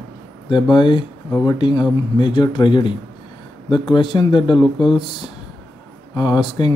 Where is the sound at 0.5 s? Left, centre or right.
Centre.